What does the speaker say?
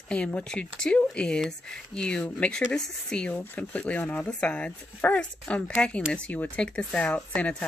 And what you do is you make sure this is sealed completely on all the sides. First, unpacking this, you would take this out, sanitize.